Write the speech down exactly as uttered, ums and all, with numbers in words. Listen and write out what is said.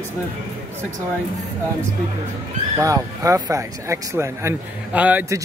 The six or eight um, speakers. Wow, perfect, excellent. And uh, did